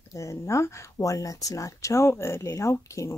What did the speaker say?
እና walnuts ናቸው። ሌላው quinoa።